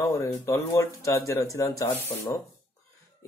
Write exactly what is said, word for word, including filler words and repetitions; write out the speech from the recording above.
ஒரு twelve volt charger வச்சு தான் சார்ஜ் பண்ணோம்.